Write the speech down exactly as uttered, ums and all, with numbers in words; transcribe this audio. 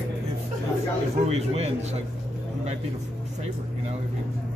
If, if, if Ruiz wins, like he might be the favorite, you know. If he,